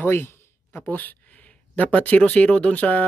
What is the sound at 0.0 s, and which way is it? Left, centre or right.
Speech, left.